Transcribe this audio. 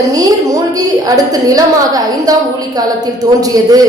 நீர் மூழ்கி அடுத்து நிலமாக 5ஆம் ஊழி காலத்தில் தோன்றியது.